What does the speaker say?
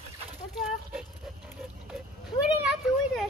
Doei.